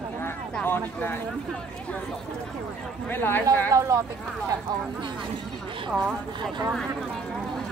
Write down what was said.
นะฮะ on อีกนาน ไม่ไลฟ์นะ เรารอไปแคปเอา อ๋อถ่ายกล้อง